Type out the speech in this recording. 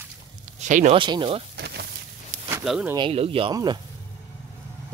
Xây nữa, xây nữa. Lữ nè, ngay lữ dỏm nè.